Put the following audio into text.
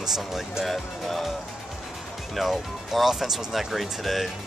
Something like that. You know, our offense wasn't that great today.